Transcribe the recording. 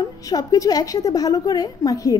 সব কিছু একসাথে ভালো করে মাখিয়ে।